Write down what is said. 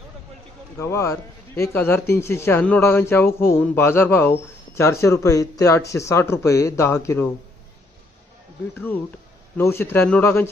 गवार 1396 टाकांची आवक होऊन बाजारभाव 400 रुपये ते 860 रुपये 10 किलो. बीटरूट 993 टाकांची.